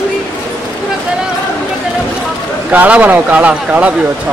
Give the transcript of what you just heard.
काढ़ा बनाओ, काढ़ा, काढ़ा पियो अच्छा।